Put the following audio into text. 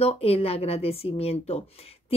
El agradecimiento.